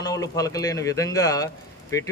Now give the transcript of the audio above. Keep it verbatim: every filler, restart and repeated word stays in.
మానవులు పలకలేని విధంగా పెట్టి.